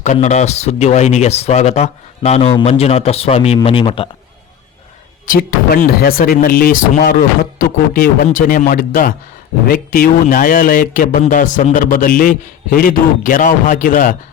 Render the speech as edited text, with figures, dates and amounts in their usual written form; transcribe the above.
ಕನ್ನಡ ಸುದ್ದಿವಾಹಿನಿಗೆ ಸ್ವಾಗತ. ನಾನು ಮಂಜುನಾಥ ಸ್ವಾಮಿ ಮನಿಮಠ. Chit fund ಹೆಸರಿನಲ್ಲಿ ಸುಮಾರು 10 ಕೋಟಿ ವಂಚನೆ ಮಾಡಿದ್ದ ವ್ಯಕ್ತಿಯು ನ್ಯಾಯಾಲಯಕ್ಕೆ ಬಂದ ಸಂದರ್ಭದಲ್ಲಿ ಹಿಡಿದು ಘೆರಾವ್ ಹಾಕಿದ.